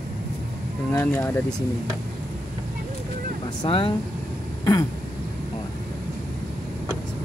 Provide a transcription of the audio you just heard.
Dengan yang ada di sini. Dipasang. Oh.